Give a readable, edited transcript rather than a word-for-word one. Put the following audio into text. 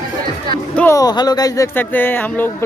तो hello guys, देख सकते हैं हम लोग।